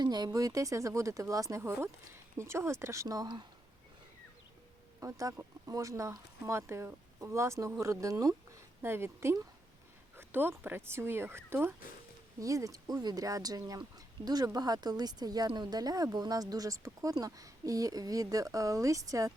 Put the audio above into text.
І боїтеся заводити власний город, нічого страшного. Отак можна мати власну городину навіть тим, хто працює, хто їздить у відрядження. Дуже багато листя я не удаляю, бо у нас дуже спекотно, і від листя.